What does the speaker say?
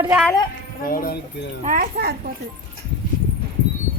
చాలు. సరిపోతుంది.